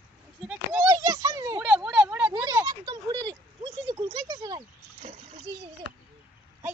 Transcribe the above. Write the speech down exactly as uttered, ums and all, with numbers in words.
ওই যে সামনে। বুড়ে বুড়ে বুড়ে। বুড়ে, একদম বুড়ে রে। ওই যে গুলকাইতেছে ভাই, ওই যে, ওই যে।